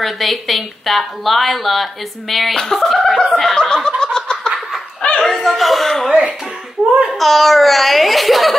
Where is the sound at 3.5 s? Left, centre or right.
Centre.